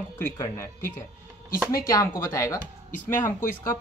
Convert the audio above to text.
Click करना है, ठीक है। इसमें क्या हमको बताएगा, इसमें हमको इसका